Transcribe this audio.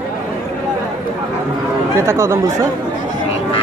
ক্রেতা কত দাম বলছে?